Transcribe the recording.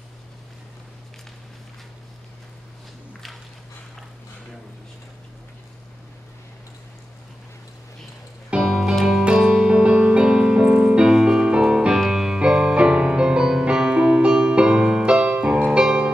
(no speech)